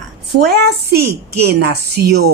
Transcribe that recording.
Fue así que nació.